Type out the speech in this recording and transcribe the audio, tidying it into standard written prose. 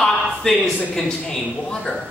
Things that contain water.